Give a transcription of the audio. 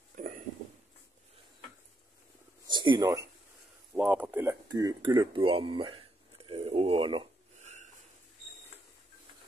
Siinä olisi Laapotille kylpyamme, ei huono.